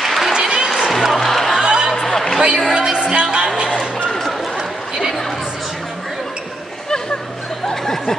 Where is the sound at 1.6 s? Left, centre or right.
Right.